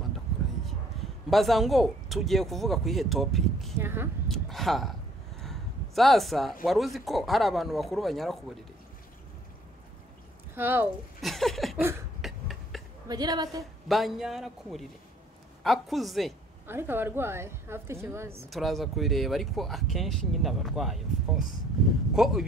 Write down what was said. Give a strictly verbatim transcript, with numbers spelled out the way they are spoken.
Ndakurahiye. Mbaza ngo tugiye kuvuga ku ihe topic? Aha. Ha, sasa wari uzi ko hari abantu bakuru banyara ku buriri? How? Bagira bate? Banyara ku buriri akuze. Ariko abarwayi, abafite ikibazo. Turaza kubireba, ariko akenshi nyine abarwayi, of course ko.